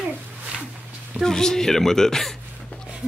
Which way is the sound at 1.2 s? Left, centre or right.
Centre.